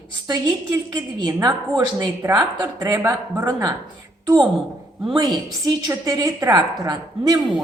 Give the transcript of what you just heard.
Стоїть тільки дві. На кожний трактор треба борона. Тому ми всі чотири трактора не можемо.